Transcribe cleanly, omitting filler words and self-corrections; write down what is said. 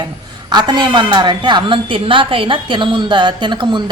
అతను ఏమన్నారంటే అన్నం తిన్నాకైనా తినకముందైనా.